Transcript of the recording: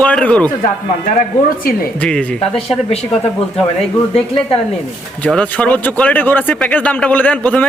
কোয়ালিটির গরু। জাতমান, যারা গরু চিনে জি জি জি তাদের সাথে বেশি কথা বলতে হবে না, এই গরু দেখলেই তারা নিয়ে নেবে। জি, অর্থাৎ সর্বোচ্চ কোয়ালিটির গরু আছে। প্যাকেজ দামটা বলে দেন প্রথমে।